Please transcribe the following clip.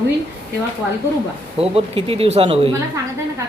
होईल तेव्हा कॉल करू बा. हो, पण किती दिवसानं होईल? तुम्हाला सांगत आहे ना.